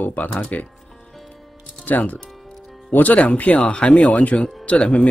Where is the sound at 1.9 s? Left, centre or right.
Left.